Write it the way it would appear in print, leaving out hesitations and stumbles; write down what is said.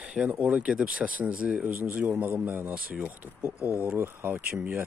Yəni ora gedib səsinizi, özünüzü yormağın mənası yoxdur. Bu oğru hakimiyyət.